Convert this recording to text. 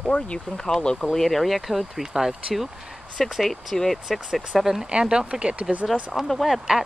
Or you can call locally at area code 352-682-8667. And don't forget to visit us on the web at